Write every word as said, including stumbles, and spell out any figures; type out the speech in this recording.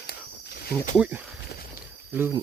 อุ้ย ลื่น